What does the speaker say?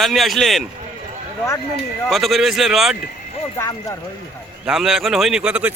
নিয়ে আসলেন? কত করে বেচলেন রড? দাম দর এখন হয়নি। কত করে?